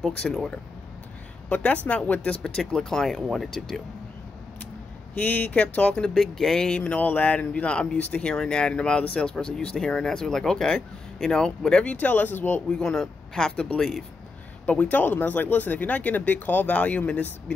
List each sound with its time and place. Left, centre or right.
0.0 s speech: centre
1.5 s speech: left
2.2 s speech: centre
5.1 s speech: left
6.1 s speech: centre
6.8 s speech: left
12.7 s speech: centre
14.7 s speech: left